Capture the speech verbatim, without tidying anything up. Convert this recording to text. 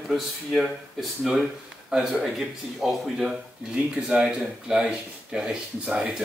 Plus vier ist null, also ergibt sich auch wieder die linke Seite gleich der rechten Seite.